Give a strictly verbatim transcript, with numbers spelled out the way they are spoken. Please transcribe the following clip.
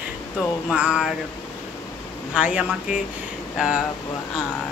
তো আর ভাই আমাকে।